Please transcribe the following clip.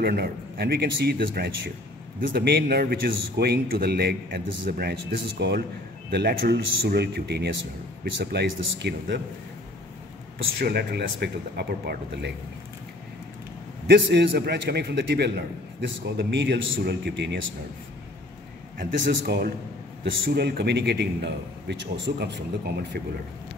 Nerve, and we can see this branch here. This is the main nerve which is going to the leg, and this is a branch. This is called the lateral sural cutaneous nerve, which supplies the skin of the posterolateral aspect of the upper part of the leg. This is a branch coming from the tibial nerve. This is called the medial sural cutaneous nerve. And this is called the sural communicating nerve, which also comes from the common fibular.